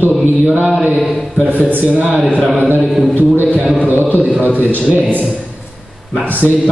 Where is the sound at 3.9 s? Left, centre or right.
Left.